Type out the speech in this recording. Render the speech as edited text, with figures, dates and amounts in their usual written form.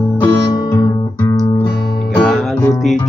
Ingalo ti.